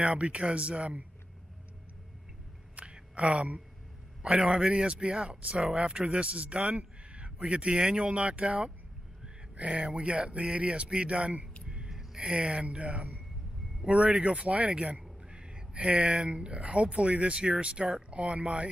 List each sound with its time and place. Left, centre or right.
0.0 s speech: right
2.7 s a sound: right
4.2 s a man's voice: right
11.6 s gasp: centre
12.2 s speech: centre